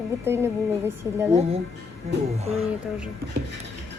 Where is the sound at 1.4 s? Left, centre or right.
Right.